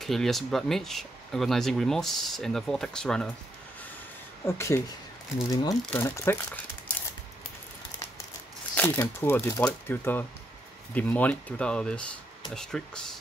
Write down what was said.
Kalius Blood Mage, Agonizing Remorse, and the Vortex Runner. Okay, moving on to the next pack. See, you can pull a Demonic Tutor out of this. Asterix.